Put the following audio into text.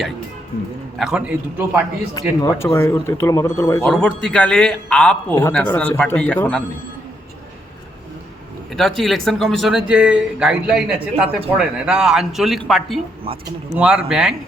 এখন এই দুটো party state party. পরবর্তীকালে আপ ও ন্যাশনাল পার্টি এখন আর নেই। এটা হচ্ছে ইলেকশন কমিশনের যে গাইডলাইন আছে তাতে পড়ে না। এটা আঞ্চলিক পার্টি, কুয়ার ব্যাংক।